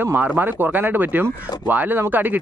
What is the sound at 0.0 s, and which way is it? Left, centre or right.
Speech, right.